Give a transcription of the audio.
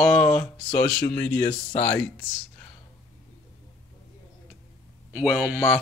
All social media sites. Well, my